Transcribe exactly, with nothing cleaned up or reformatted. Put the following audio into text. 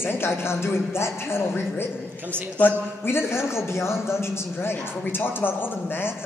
Zenkaikon doing that panel rewritten. Come see us. But we did a panel called Beyond Dungeons and Dragons, where we talked about all the math.